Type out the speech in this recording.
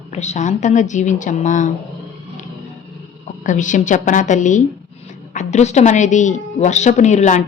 ప్రశాంతంగా జీవించమ్మా. ఒక్క విషయం చెప్పనా తల్లి, అదృష్టం అనేది వర్షపు నీరు లాంటిది.